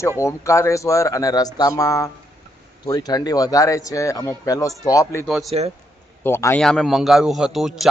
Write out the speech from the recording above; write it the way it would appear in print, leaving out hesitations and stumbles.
છે ઓમકારેશ્વર અને રસ્તામાં થોડી ઠંડી વધારે છે. અમે પહેલો સ્ટોપ લીધો છે, તો અહીંયા અમે મંગાવ્યું હતું.